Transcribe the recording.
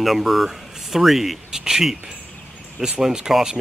Number 3, it's cheap. This lens cost me